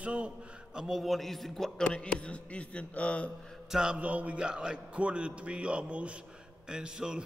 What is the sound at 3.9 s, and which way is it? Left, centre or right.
Speech, right.